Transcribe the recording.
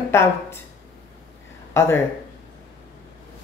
About other.